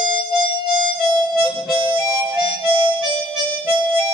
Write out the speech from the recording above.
(no speech)